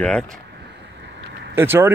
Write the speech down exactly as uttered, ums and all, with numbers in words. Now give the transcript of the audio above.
It's already